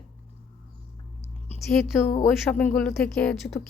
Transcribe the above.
যেহেতু ওই শপিংগুলো থেকে জুতো।